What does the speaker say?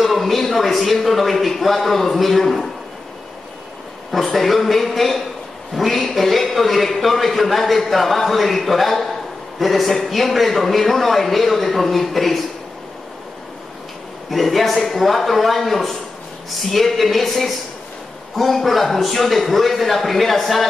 1994-2001. Posteriormente, fui electo director regional del Trabajo del Litoral desde septiembre del 2001 a enero del 2003. Y desde hace 4 años, 7 meses, cumplo la función de juez de la primera sala.